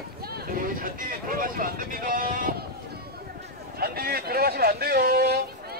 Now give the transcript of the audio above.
여기 잔디 위에 들어가시면 안 됩니다. 잔디 위에 들어가시면 안 돼요.